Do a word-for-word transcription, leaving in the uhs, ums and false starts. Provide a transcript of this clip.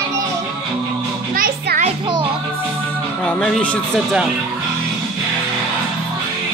My side hurts. Well, maybe you should sit down.